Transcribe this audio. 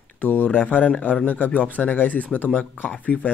तो refer and earn का भी ऑप्शन है गाइस, इसमें तो मैं काफ़ी।